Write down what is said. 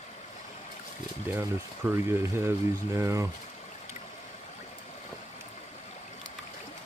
Getting down to some pretty good heavies now.